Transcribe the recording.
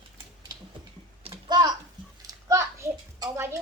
ก็ ออกมาที่